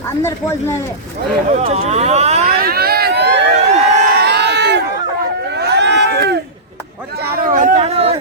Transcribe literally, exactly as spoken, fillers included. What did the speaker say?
అందరు పోల్చినదే. వచ్చారు వచ్చారు.